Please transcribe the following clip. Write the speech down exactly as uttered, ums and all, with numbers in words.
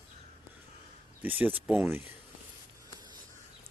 Пісець повний.